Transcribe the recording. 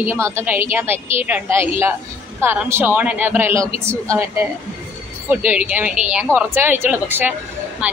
എനിക്ക് മൊത്തം കഴിക്കാൻ പറ്റിയിട്ടുണ്ടായില്ല. കാരണം ഷോൺ എന്നെ പ്രലോഭിച്ചു അവന്റെ ഫുഡ് കഴിക്കാൻ വേണ്ടി. ഞാൻ കുറച്ചേ കഴിച്ചുള്ളൂ, പക്ഷെ.